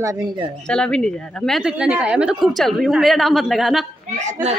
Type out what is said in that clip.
चला भी नहीं जा रहा। मैं तो इतना नहीं खाया, मैं तो खूब चल रही हूँ, मेरा नाम मत लगाना।